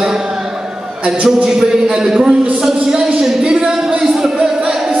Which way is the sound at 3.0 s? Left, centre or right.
Right.